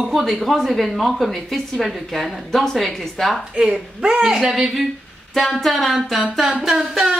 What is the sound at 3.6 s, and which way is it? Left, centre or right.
Speech, right.